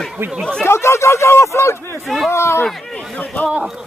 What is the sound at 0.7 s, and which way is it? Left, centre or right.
Speech, left.